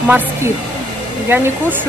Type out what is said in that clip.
Морских я не кушаю.